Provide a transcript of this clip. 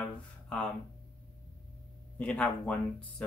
You can have one